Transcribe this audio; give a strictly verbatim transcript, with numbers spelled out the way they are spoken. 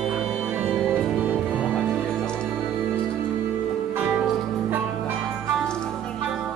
(no speech)